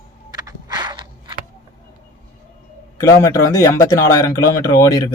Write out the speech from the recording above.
Kilometre வந்து 84,000 kilometre ஓடி இருக்குது.